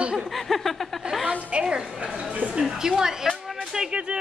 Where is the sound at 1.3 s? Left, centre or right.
Right.